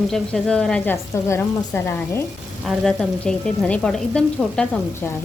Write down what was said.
चमच्यापेक्षा जरा जास्त गरम मसाला आहे, अर्धा चमचा इथे धने पावडर, एकदम छोटा चमचा आहे.